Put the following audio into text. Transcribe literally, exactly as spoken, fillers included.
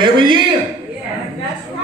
Every year.